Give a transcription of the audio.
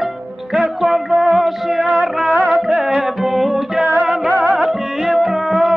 Έχω δώσει ραντεβού για να τη βρω.